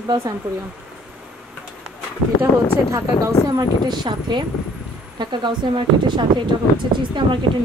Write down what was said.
ইকবালস emporium. এটা হচ্ছে ঢাকা গাউসিয়া মার্কেটের সাথে, ঢাকা গাউসিয়া মার্কেটের সাথে। এটা হচ্ছে চিস্তিয়া মার্কেটের।